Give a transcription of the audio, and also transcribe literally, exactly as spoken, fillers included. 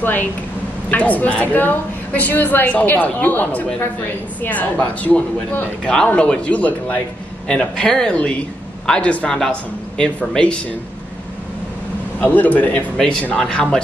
Like, I'm It don't matter. supposed to go, but she was like, it's It's all about you on the all up to wedding day. preference. Yeah. It's all about you on the wedding Well, day. 'Cause I don't know what you looking like. And apparently, I just found out some information, a little bit of information on how much.